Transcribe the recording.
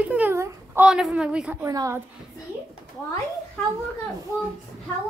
We can go there. Oh, never mind. We can't. We're not allowed. See? Why? How we're gonna? Well, how?